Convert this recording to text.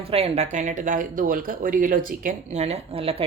fry ഉണ്ടാക്കാനായിട്ട് ഇതുപോൽക്ക് 1 kilo chicken ഞാൻ നല്ല